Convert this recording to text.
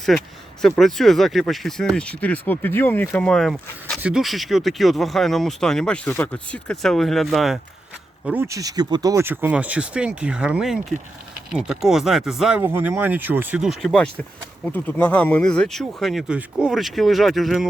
Все працює, закріпочки всі на місці, 4 склопідйомника маємо. Сідушечки отакі от в охайному стані. Бачите, отак от сітка ця виглядає. Ручечки, потолочок у нас чистенький, гарненький. Ну, такого, знаєте, зайвого нема нічого. Сідушки, бачите, отут от ногами не зачухані, тобто коврички лежать уже. Ну.